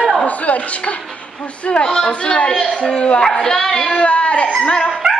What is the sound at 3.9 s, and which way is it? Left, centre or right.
Speech, left.